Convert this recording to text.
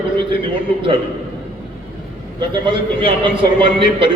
पूर्वी जी निवडणूक झाली, त्याच्यामध्ये तुम्ही आपण सर्वांनी.